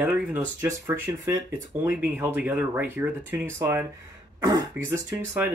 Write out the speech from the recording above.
Even though it's just friction fit, it's only being held together right here at the tuning slide because this tuning slide